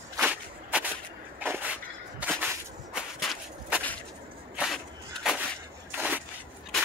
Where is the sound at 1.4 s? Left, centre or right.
Centre.